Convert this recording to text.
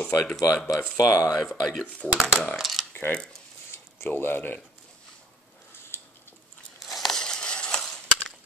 If I divide by 5, I get 49. Okay, fill that in.